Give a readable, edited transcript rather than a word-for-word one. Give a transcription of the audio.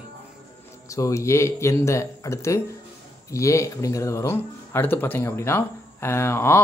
So ஏ எந்த, அடுத்து ஏ அப்படிங்கிறது வரும். அடுத்து பார்த்தீங்க அப்படின்னா ஆ.